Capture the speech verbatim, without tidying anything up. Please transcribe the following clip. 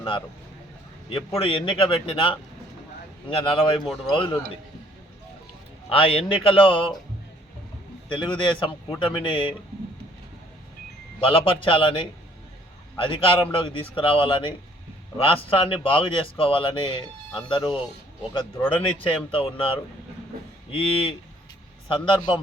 ఉన్నారు. ఎప్పుడు ఎన్నిక పెట్టినా ఇంకా నలభై మూడు రోజులు ఉంది. ఆ ఎన్నికలో తెలుగుదేశం కూటమిని బలపరచాలని, అధికారంలోకి తీసుకురావాలని, రాష్ట్రాన్ని బాగు చేసుకోవాలని అందరూ ఒక దృఢ నిశ్చయంతో ఉన్నారు. ఈ సందర్భం.